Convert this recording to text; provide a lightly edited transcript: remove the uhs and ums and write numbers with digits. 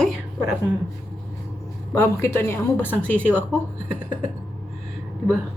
Ay, para akong baka makita ni amo basang sisiw ako. Diba?